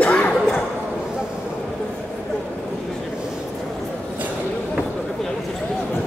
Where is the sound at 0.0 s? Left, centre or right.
Left.